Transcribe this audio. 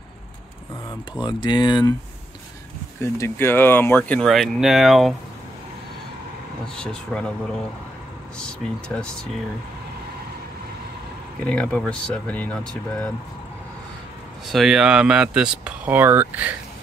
I'm plugged in, good to go. I'm working right now. Let's just run a little speed test here. Getting up over 70, not too bad. So yeah, I'm at this park.